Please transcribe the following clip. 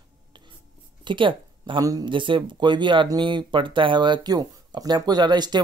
ठीक है, हम जैसे कोई भी आदमी पढ़ता है वह क्यों अपने आप को ज़्यादा स्टेबल।